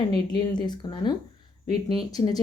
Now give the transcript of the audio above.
2 ఇడ్లీలు తీసుకున్నాను. వీటిని చిన్న చిన్న